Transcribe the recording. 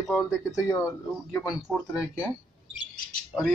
Bowl देखे तो ये 1/4 रह के है। और ये।